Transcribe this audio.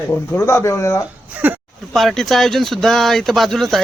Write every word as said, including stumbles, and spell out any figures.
Phone करू दा बेवल्याला. पार्टीचं आयोजन सुद्धा इथं बाजूलाच आहे.